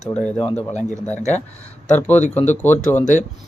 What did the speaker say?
இதை வந்து வழங்கியிருந்தாருங்க. தற்போதைக்கு வந்து கோர்ட்டு வந்து